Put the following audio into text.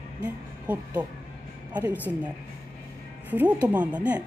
ね、ホット。あれ映んない。フロートもあんだね。